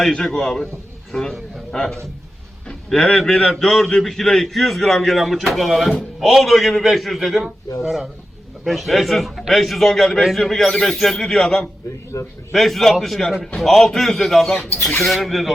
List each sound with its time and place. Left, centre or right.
0.0 s speech: centre
2.6 s a man's voice: centre
12.1 s a man's voice: left
12.5 s a man's voice: centre